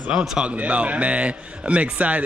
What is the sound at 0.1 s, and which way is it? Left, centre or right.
Speech, centre.